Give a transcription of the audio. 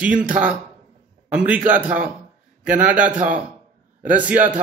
चीन था, अमेरिका था, कनाडा था, रसिया था।